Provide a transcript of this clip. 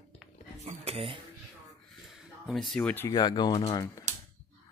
Okay. Let me see what you got going on.